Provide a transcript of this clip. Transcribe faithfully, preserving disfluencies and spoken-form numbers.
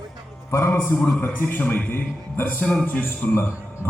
పరమశివుడు ప్రత్యక్షమైతే దర్శనం చేసుకున్న.